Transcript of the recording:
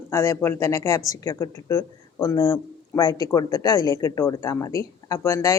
അതേപോലെ തന്നെ ക്യാപ്സിക്കൊക്കെ ഇട്ടിട്ട് ഒന്ന് വഴറ്റി കൊടുത്തിട്ട് അതിലേക്ക് ഇട്ട് കൊടുത്താൽ മതി. അപ്പോൾ എന്തായാലും.